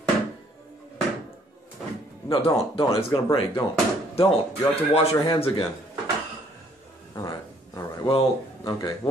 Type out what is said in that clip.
No, don't. It's gonna break. Don't. Don't. You have to wash your hands again. All right. All right. Well, okay.